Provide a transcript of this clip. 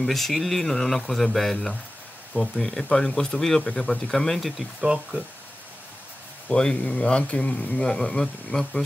Imbecilli non è una cosa bella. Proprio. E parlo in questo video perché praticamente TikTok poi anche mi ha